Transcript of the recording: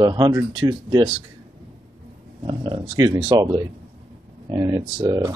A 100 tooth disc, excuse me, saw blade, and it's